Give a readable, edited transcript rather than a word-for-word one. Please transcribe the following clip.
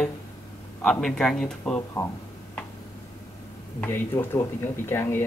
អត់មានការងារធ្វើផង។ និយាយត្រួសត្រាសតិចទៅពីការងារ។